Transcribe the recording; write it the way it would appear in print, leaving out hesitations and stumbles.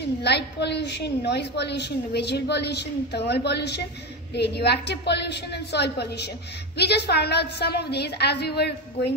Light pollution, noise pollution, visual pollution, thermal pollution, radioactive pollution and soil pollution. We just found out some of these as we were going.